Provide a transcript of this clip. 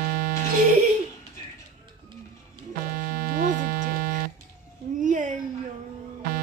Was a dick. Yeah.